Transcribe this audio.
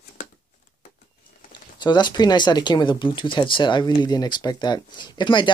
So that's pretty nice that it came with a Bluetooth headset. I really didn't expect that. If my dad